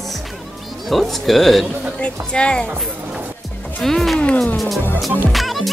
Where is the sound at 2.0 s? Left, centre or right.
Centre.